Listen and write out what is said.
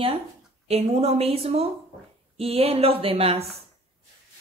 En uno mismo y en los demás.